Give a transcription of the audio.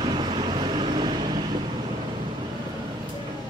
(no speech)